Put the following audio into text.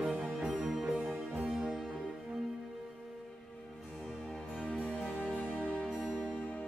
(no speech)